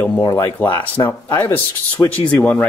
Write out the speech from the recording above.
More like glass. Now, I have a SwitchEasy one right